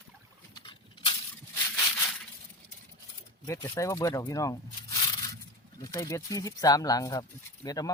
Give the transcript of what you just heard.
เบ็ดจะใส่ว่าเบ็ดดอกพี่น้อง เบ็ดใส่เบ็ด43หลังครับ เบ็ดเอามา